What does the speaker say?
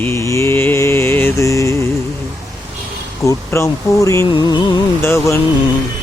ஏது? குற்றம் புரிந்தவன்.